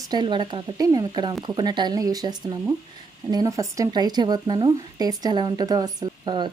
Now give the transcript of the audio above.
Style vada కాబట్టి మేము ఇక్కడ కోకోనట్ ఆయిల్ని యూజ్ చేస్తున్నాము. నేను first time try చేయబోతున్నాను. టేస్ట్ ఎలా ఉంటుందో అసలు.